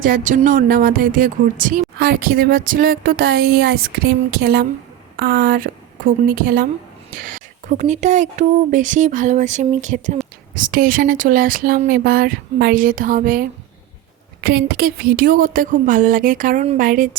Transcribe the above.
যার জন্য ওড়না মাথায় দিয়ে ঘুরছি। আর খিদে পাচ্ছিলো একটু, তাই আইসক্রিম খেলাম আর ঘুগনি খেলাম। ঘুগনিটা একটু বেশি ভালোবাসি আমি খেতে। স্টেশনে চলে আসলাম, এবার বাড়ি যেতে হবে। ট্রেন থেকে ভিডিও করতে খুব ভালো লাগে, কারণ বাইরের।